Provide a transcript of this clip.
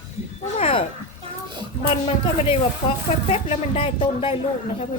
เพราะว่า บอนมันก็ไม่ได้ว่าเพาะแป๊บๆแล้วมันได้ต้นได้ลูกนะคะ